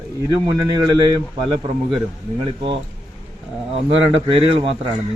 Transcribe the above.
ഇരു മുന്നണികളിലെയും പല പ്രമുഖരും, നിങ്ങളിപ്പോൾ ഒന്നോ രണ്ടോ പേരുകൾ മാത്രമാണ്.